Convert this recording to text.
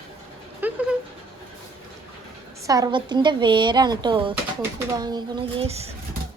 സർവത്തിന്റെ വേരാണ് കേട്ടോ സോഫി വാങ്ങിക്കണ കേസ്.